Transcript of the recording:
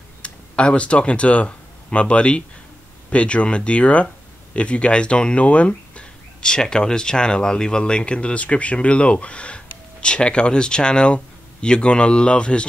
I was talking to my buddy, Pedro Madeira. If you guys don't know him, check out his channel. I'll leave a link in the description below. Check out his channel. You're gonna love his